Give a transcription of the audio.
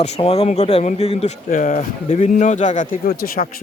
সমাগম ঘটে। এমনকি কিন্তু বিভিন্ন জায়গা থেকে হচ্ছে শাক।